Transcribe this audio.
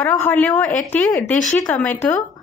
বড় হলেও এটি দেশি টমেটো।